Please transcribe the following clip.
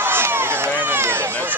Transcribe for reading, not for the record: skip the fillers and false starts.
Look at Landon with him. That's